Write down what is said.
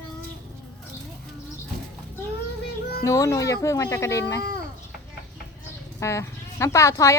หนูหนูอย่าเพิ่งมันจะกระเด็นไหม เออน้ำเปล่าถอย